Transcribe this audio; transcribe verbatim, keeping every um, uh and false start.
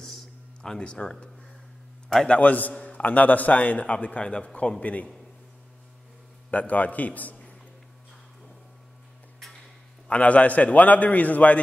On this earth. Right? That was another sign of the kind of company that God keeps. And as I said, one of the reasons why the